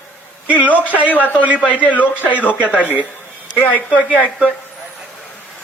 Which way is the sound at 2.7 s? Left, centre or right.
Right.